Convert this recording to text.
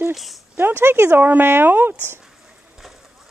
Don't take his arm out.